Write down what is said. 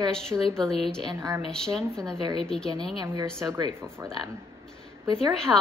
Has truly believed in our mission from the very beginning, and we are so grateful for them. With your help,